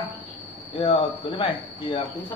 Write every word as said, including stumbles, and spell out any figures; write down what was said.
Thì, uh, clip này thì cũng sắp.